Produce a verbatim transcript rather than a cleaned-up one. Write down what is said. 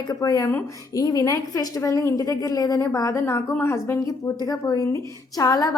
లేకపోయాము. ఈ వినాయక ఫెస్టివల్ ఇంటి దగ్గర లేదనే బాధ నాకు మా హస్బెండ్కి పూర్తిగా పోయింది. చాలా.